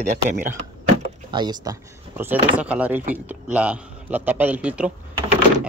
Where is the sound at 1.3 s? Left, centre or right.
Centre.